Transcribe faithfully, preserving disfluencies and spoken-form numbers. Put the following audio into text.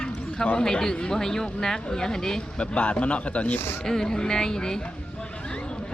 เขาบ่ให้ดึงบ่ให้โยกนักอหยังหั่นเด้ แบบบาดมันเนาะเขาตอนยิบ เออทางในเด้